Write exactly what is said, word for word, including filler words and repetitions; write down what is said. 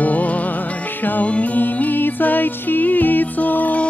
多少秘密在其中。